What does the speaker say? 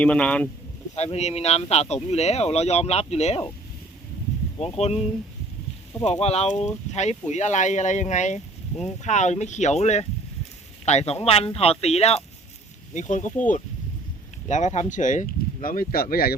มานาน ใช้พนีมีนามสะสมอยู่แล้ว เรายอมรับอยู่แล้ว บางคน เขาบอกว่าเราใช้ปุ๋ยอะไรอะไรยังไงข้าวยังไม่เขียวเลย ใส่2 วันถอดสีแล้ว มีคนก็พูด แล้วก็ทำเฉย เราไม่อยากจะ